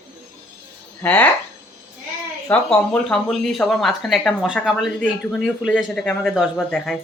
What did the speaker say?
হ্যাঁ, সব কম্বল ঠম্বল নিয়ে সবার মাঝখানে একটা মশা কামড়ালে যদি এইটুকুনিও ফুলে যায়, সেটাকে আমাকে 10 বার দেখায়।